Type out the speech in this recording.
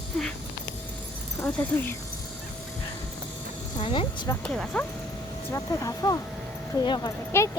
아, 죄송해요. 저는 집 앞에 가서 브이로그를 깰게요.